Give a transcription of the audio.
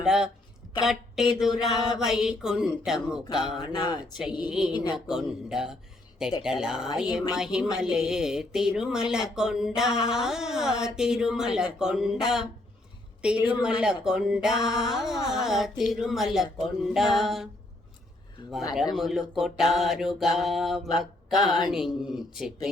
కట్టెదురా వైకుంఠము కానా చైన కొండ, తెటలాయ మహిమలే తిరుమల కొండ, తిరుమల కొండ, తిరుమల కొండ, తిరుమల కొండ. వరములు కొటారుగా వక్కాణించి.